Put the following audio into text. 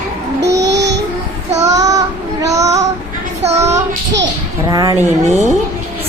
D સ ર સ છે. રાણીની.